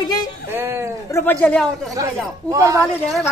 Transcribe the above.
की। रुपया ले आओ तो जाओ, ऊपर वाले दे रहे।